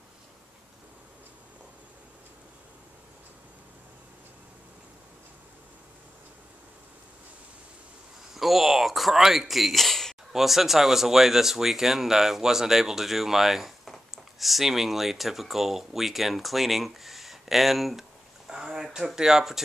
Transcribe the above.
Oh, crikey! Well, since I was away this weekend, I wasn't able to do my seemingly typical weekend cleaning, and I took the opportunity.